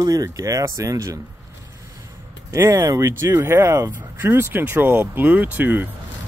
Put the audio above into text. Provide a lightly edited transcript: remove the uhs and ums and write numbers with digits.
2-liter gas engine. And we do have cruise control, Bluetooth.